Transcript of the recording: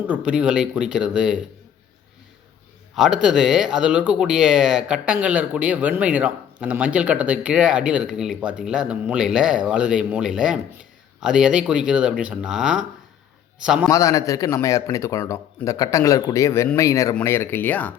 பிரிவுகளை குறிக்கிறது. அடுத்தது அதில் இருக்கக்கூடிய கட்டங்களில் இருக்கக்கூடிய வெண்மை நிறம், அந்த மஞ்சள் கட்டத்துக்கு கீழே அடியில் இருக்குங்க இல்லையா, பார்த்தீங்களா, அந்த மூலையில், வலதுகை மூலையில், அது எதை குறிக்கிறது அப்படின்னு சொன்னால் சமாதானத்திற்கு நம்மை அர்ப்பணித்துக் கொள்ளணும். இந்த கட்டங்களில் இருக்கக்கூடிய வெண்மை நிற முனை இருக்கு இல்லையா,